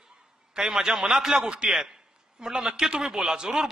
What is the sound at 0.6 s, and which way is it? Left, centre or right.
Speech, right.